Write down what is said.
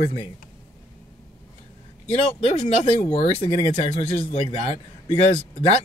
With me. You know, there's nothing worse than getting a text message like that, because that